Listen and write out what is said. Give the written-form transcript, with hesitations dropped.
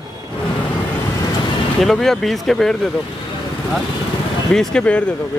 ये लो भैया 20 के पेड़ दे दो। हाँ? 20 के पेड़ दे दो।